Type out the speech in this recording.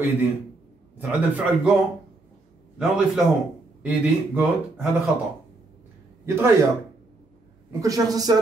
ed. مثل عندنا الفعل go لا نضيف له ed، goed، هذا خطأ، يتغير. ممكن شخص يسأل.